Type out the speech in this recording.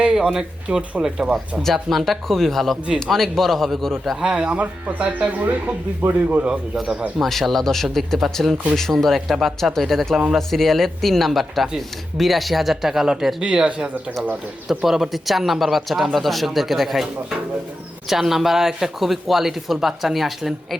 অনেক কিউটফুল একটা বাচ্চা। জাতমানটা খুবই ভালো। জি। অনেক বড় হবে গরুটা। হ্যাঁ, আমার চারটা গরুই খুব বিগ বডির গরু হবে দাদা ভাই। মাশাআল্লাহ, দর্শক দেখতে পাচ্ছিলেন খুবই সুন্দর একটা বাচ্চা। তো এটা দেখলাম আমরা সিরিয়ালের 3 নাম্বারটা, জি। 82,000 টাকা লটের। 82,000 টাকা লটে। তো পরবর্তী 4 নাম্বার বাচ্চাটা আমরা দর্শকদেরকে দেখাই। 4 নাম্বার আর একটা খুবই কোয়ালিটিফুল বাচ্চা নিয়ে আসলেন।